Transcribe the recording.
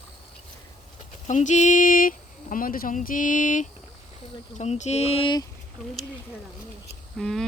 정지. 아몬드 정지. 정지. 정지를 잘 안 해.